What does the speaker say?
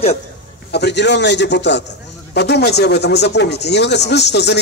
Определенные депутаты. Подумайте об этом и запомните. Не в смысле, что за